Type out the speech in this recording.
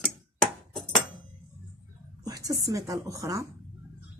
وحتى السميطه الأخرى.